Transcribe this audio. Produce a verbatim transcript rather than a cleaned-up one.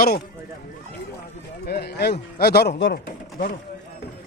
ধরো, এ- এ- এ, ধরো ধরো ধরো।